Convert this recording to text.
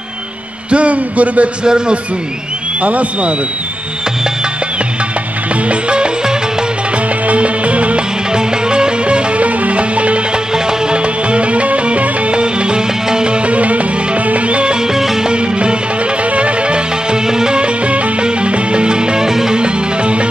Tüm gurbetçilerin olsun. Anasmardık.